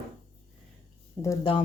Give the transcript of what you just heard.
Додам.